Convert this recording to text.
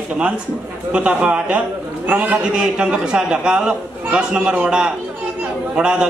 मञ्चको तर्फबाट प्रमुख अतिथि टङ्कप्रसाद ढकाल, 10 नम्बर वडा।